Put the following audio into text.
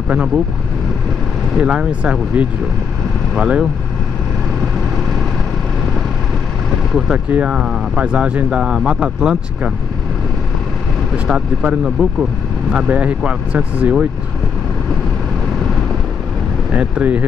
Pernambuco. E lá eu encerro o vídeo. Valeu! Curta aqui a paisagem da Mata Atlântica do estado de Pernambuco, na BR-408, entre